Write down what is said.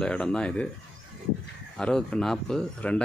இடம் தான் இது. 60க்கு 40.